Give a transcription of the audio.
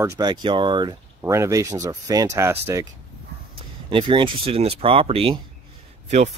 Large backyard. Renovations are fantastic. And if you're interested in this property, feel free.